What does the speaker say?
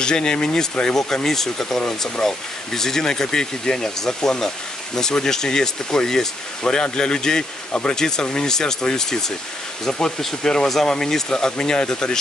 Утверждение министра, его комиссию, которую он собрал, без единой копейки денег, законно. На сегодняшний есть такой есть вариант для людей обратиться в Министерство юстиции. За подписью первого зама министра отменяют это решение.